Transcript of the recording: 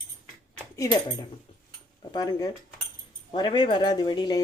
இதை போயிடணும். இப்போ பாருங்கள், வரவே வராது வெளியில்.